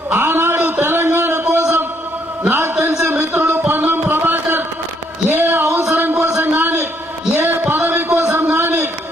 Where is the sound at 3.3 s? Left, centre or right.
Right.